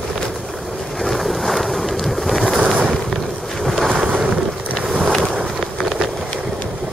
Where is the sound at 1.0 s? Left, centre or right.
Centre.